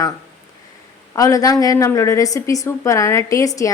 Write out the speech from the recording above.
அவ்வளோதாங்க, நம்மளோட ரெசிபி சூப்பரான டேஸ்டியான.